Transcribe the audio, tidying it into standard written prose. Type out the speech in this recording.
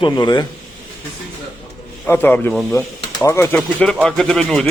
Onu oraya. At abicim onu da. Arkadaşlar kuşlar hep arka tepe Nuri.